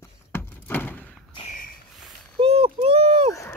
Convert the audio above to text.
Woo-hoo!